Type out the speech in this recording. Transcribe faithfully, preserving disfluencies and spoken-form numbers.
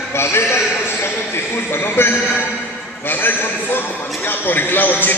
Wawe la k'o tijul b'anon pe. Wawe k'o foco, ya por el clavo.